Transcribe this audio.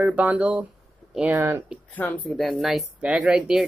Bundle, and it comes with a nice bag right there.